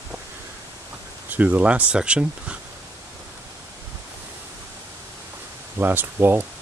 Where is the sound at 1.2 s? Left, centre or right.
Right.